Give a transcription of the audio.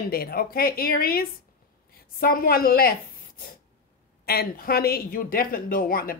Ended. Okay, Aries? Someone left. And honey, you definitely don't want them.